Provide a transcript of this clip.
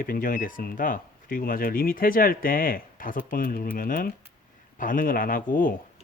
변경이 됐습니다. 그리고 맞아요. limit 해제할 때 5번을 누르면은 반응을 안 하고.